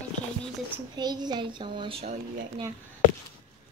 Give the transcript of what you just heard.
Okay, these are two pages. I just don't want to show you right now.